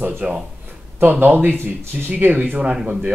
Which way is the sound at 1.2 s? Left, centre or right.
Right.